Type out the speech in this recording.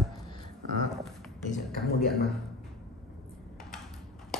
Đó, mình sẽ cắm nguồn điện vào.